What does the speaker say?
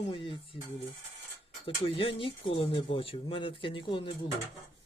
Яйці було. Такої я ніколи не бачив. У мене таке ніколи не було.